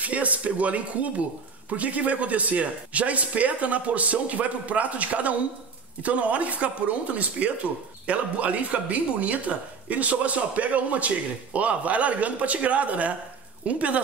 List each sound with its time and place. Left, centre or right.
0.0 s a woman's voice: right